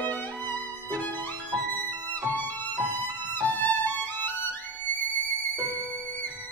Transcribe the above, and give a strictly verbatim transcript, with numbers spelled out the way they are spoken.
(no speech)